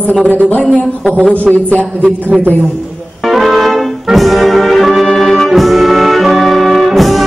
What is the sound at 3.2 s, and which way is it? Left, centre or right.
Brass instrument, centre.